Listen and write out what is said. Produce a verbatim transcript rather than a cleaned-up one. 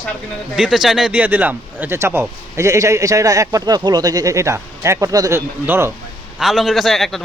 দিতে চাই না, দিয়ে দিলাম। এই যে চাপাও, এই যে এই শাড়ি- এই শাড়িটা এক পাট করে খোলো, এই যে এটা এক পাট করে ধরো। আলমগীর কাছে একটা।